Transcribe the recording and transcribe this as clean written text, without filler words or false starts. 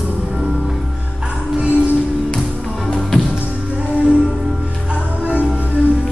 I need you today. I wait for you.